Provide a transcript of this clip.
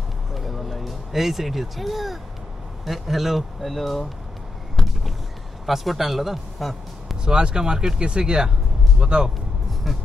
ଏଇ ସେଇଠି ଅଛି। Hello. Hello. Passport ଆଣିଲ ତ? हाँ। सो आज का मार्केट कैसे गया, बताओ।